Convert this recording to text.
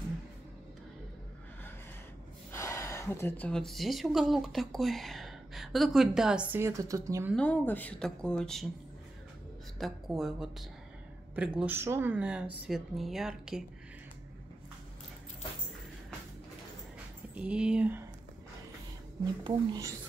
Вот это вот здесь уголок такой. Ну, такой, да, света тут немного, все такое очень в такое вот приглушенное, свет не яркий. И не помню сейчас.